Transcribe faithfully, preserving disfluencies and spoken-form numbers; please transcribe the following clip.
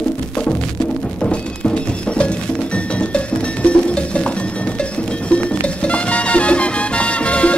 (no speech)